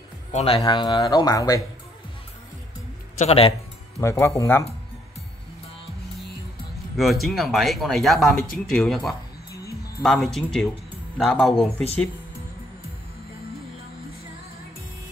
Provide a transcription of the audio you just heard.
Con này hàng đấu mạng về rất là đẹp, mời các bác cùng ngắm. G9700, con này giá 39 triệu nha các bác, 39 triệu đã bao gồm phí ship.